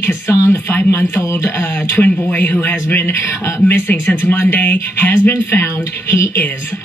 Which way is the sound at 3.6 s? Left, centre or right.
Left.